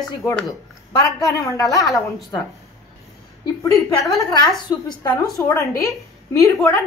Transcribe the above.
వేయకూడదు, బరగ్గానే ఉండాలా, అలా ఉంచుతాను. ఇప్పుడు ఇది పెదవులకు రాసి చూపిస్తాను చూడండి. మీరు కూడా.